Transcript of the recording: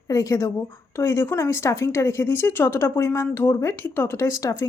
রেখে দেবো। তো এই দেখুন আমি স্টাফিংটা রেখে দিয়েছি, যতটা পরিমাণ ধরবে ঠিক ততটাই স্টাফিং।